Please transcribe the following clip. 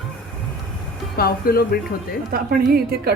पाव kilo bit होते. आता आपण हे इथे कट.